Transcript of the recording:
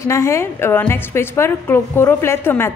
लिखना है next page पर कोरोप्लेथ।